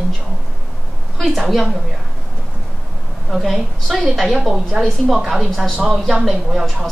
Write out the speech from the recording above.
咗，好似走音咁樣。OK，所以你第一步而家你先幫我搞掂晒所有音，你唔好有錯。